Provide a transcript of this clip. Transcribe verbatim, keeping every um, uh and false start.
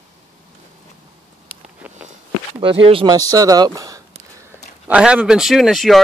But here's my setup. I haven't been shooting this yard.